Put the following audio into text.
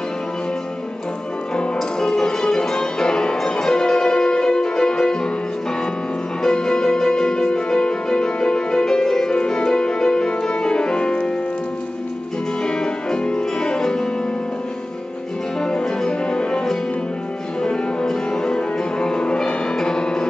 (no speech)